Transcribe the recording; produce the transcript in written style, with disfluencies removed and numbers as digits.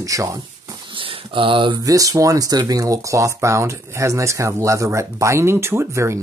Sean. This one, instead of being a little cloth bound, has a nice kind of leatherette binding to it. Very